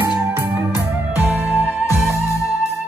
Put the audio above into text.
(no speech)